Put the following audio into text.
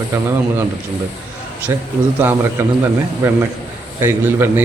കണ്ണൻ നമ്മൾ കണ്ടിട്ടുണ്ട്. പക്ഷേ ഇത് താമരക്കണ്ണൻ തന്നെ വെണ്ണ കൈകളിൽ വെണ്ണ.